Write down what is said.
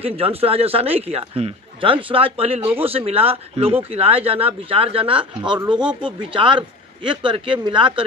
लेकिन जन सुराज ऐसा नहीं किया। जन सुराज पहले लोगों से मिला, लोगों की राय जाना, विचार जाना और लोगों को विचार एक करके मिला कर।